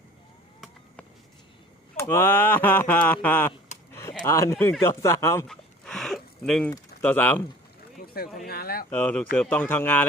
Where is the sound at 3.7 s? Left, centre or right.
Left.